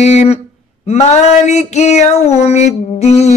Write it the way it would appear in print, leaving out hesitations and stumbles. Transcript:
مالك يوم الدين.